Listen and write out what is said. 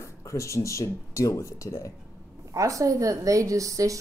Christians should deal with it today? I say that they just stay.